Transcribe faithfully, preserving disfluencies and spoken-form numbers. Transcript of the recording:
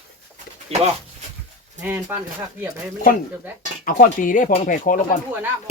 อีบ่ แม่นปั้นกับคักเหยียบให้มัน คน จบได้ เอาค้อนตีเด้พอน้องแผนคอลงก่อน หัวน้ำ